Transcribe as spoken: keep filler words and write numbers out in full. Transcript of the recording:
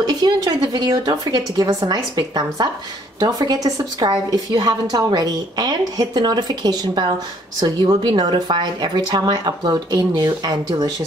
If you enjoyed the video, don't forget to give us a nice big thumbs up. Don't forget to subscribe if you haven't already, and hit the notification bell so you will be notified every time I upload a new and delicious